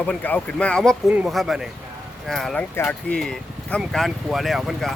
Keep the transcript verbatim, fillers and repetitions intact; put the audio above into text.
เพิ่นก็เอาขึ้นมาเอามาปรุงบ่ครับบัดนี้ อ่าหลังจากที่ทำการขัวแล้วเพิ่นก็